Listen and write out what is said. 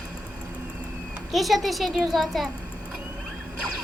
Geç ateş ediyor zaten.